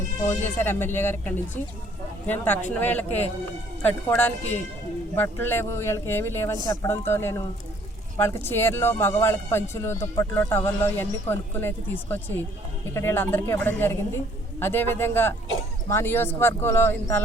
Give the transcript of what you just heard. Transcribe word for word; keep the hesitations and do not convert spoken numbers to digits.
Phone చేశారు MLA గారు ఇక్కడి నుంచి. నేను తక్షణమే వీళ్ళకి కట్టుకోవడానికి బట్టలు లేవు, వీళ్ళకి ఏమీ లేవని చెప్పడంతో నేను వాళ్ళకి చీరలు, మగవాళ్ళకి పంచులు, దుప్పట్లు, టవళ్ళు ఇవన్నీ కొనుక్కుని అయితే తీసుకొచ్చి ఇక్కడ వీళ్ళందరికీ ఇవ్వడం జరిగింది. అదేవిధంగా మా నియోజకవర్గంలో ఇంత.